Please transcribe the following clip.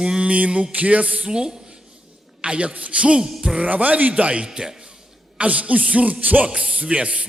Міну кислу, а як вчув права віддайте, аж у сюрчок свиснув.